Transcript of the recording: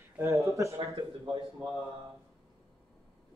To też Active Device ma.